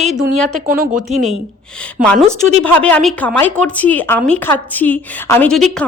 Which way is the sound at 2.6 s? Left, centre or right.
Centre.